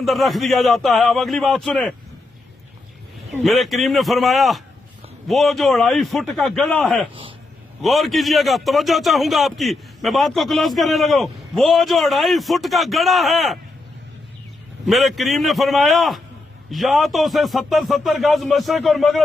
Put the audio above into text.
अंदर रख दिया जाता है। अब अगली बात सुने। मेरे करीम ने फरमाया, वो जो 2.5 फुट का गड़ा है, गौर कीजिएगा, तवज्जो चाहूंगा आपकी, मैं बात को क्लोज करने लगा हूं। वो जो 2.5 फुट का गड़ा है, मेरे करीम ने फरमाया, या तो उसे 70-70 गज मशरक और मगरब।